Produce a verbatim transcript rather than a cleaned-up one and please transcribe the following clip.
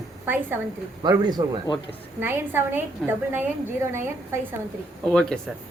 Five seven three. மறுபடியும் சொல்லுங்கள். Okay sir. Nine seven eight double nine zero nine five seven three. Okay sir.